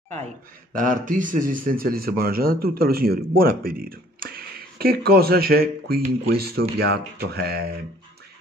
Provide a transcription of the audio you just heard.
Vai. L'artista esistenzialista, buona giornata a tutti. Allora signori, buon appetito. Che cosa c'è qui in questo piatto?